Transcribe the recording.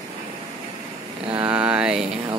Rồi.